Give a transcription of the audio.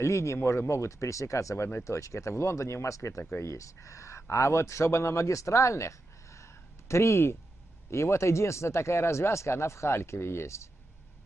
Линии могут пересекаться в одной точке. Это в Лондоне и в Москве такое есть. А вот чтобы на магистральных три. И вот единственная такая развязка, она в Харькове есть.